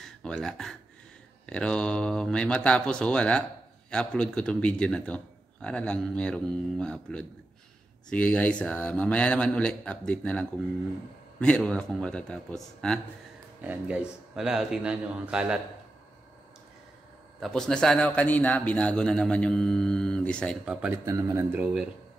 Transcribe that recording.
Wala. Pero may matapos o wala, i-upload ko tong video na to. Para lang merong ma-upload. Sige guys, mamaya naman uli, update na lang kung meron akong matatapos. Ha? Ayan guys. Wala, tingnan nyo ang kalat. Tapos na sana ako kanina, binago na naman yung design. Papalit na naman ang drawer.